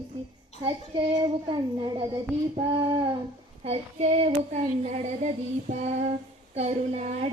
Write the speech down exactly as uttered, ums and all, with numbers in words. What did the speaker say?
ಹಚ್ಚೇವು ಕನ್ನಡದ ದೀಪ, ಹಚ್ಚೇವು ಕನ್ನಡದ ದೀಪ, ಕರುನಾಡ.